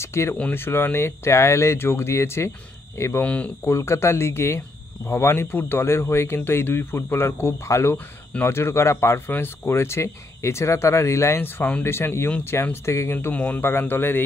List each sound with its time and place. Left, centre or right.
0.0 s speech: left
0.4 s speech: left
3.2 s speech: centre
3.6 s speech: left
13.3 s speech: left